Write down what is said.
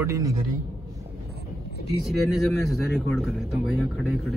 ही नहीं करी। तीसरे ने जब मैं सोचा रिकॉर्ड कर लेता हूँ भाई, यहाँ खड़े खड़े।